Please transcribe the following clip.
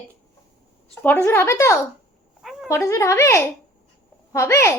Photoshoot হবে তো? Photoshoot হবে? হবে।